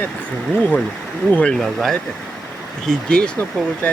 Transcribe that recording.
Вуголь, угольна, знаєте. І дійсно виходить.